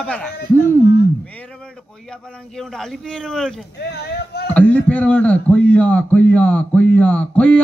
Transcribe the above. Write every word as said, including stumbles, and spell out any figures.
පලං. හ්ම්. පේර වලට කොයියා පලං කියනකොට අලි පේර වලට. අල්ලි පේර වලට කොයියා කොයියා කොයියා කොයියා.